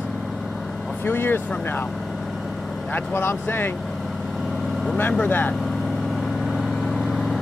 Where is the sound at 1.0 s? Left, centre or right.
Left.